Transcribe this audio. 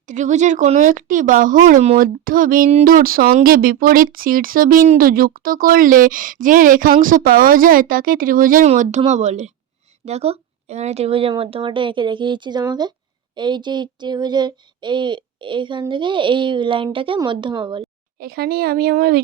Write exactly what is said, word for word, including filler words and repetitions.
ত্রিভুজের কোনো একটি বাহুর মধ্যবিন্দুর সঙ্গে বিপরীত শীর্ষবিন্দু যুক্ত করলে যে রেখাংশ পাওয়া যায় তাকে ত্রিভুজের মধ্যমা বলে। দেখো, এখানে ত্রিভুজের মধ্যমাটা এঁকে দেখিয়ে দিচ্ছি তোমাকে। এই যে ত্রিভুজের এই এইখান থেকে এই লাইনটাকে মধ্যমা বলে। এখানেই আমি আমার।